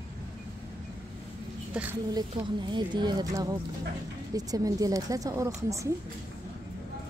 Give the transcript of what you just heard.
دخلوا les cornes عادية هاد la robe اللي الثمن ديالها 3.50 اورو.